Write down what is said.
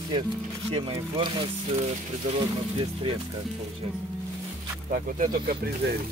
Все мои формы с придорожного без треска получается. Так, вот это капризевич.